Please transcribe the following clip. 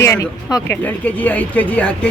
Biryani, okay. 2 KG, 5 KG, 10 KG.